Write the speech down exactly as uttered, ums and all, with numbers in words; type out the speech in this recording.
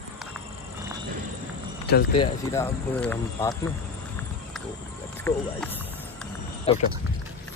चलते हैं सीधा अब हम पार्क में, तो let's go guys.